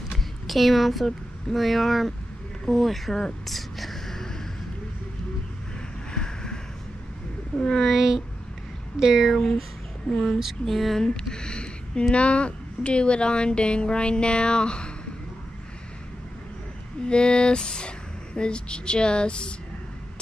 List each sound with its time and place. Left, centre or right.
0.5 s speech: centre
3.4 s a sound: centre
6.1 s a sound: centre
7.5 s speech: centre
7.8 s speech: centre
10.1 s speech: left
10.6 s speech: centre
11.0 s speech: centre
17.1 s speech: left